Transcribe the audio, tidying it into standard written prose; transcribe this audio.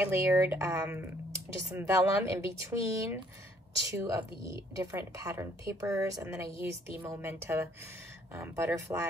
I layered just some vellum in between two of the different pattern papers, and then I used the Momenta butterfly.